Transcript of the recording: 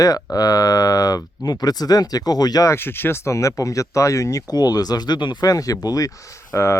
Ну, прецедент, якого я, якщо чесно, не пам'ятаю ніколи. Завжди Донфенги були.